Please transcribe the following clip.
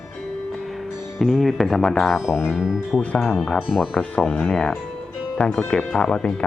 ทีนี้เป็นธรรมดาของผู้สร้างครับหมดประสงค์เนี่ย ท่านก็เก็บพระไว้เป็น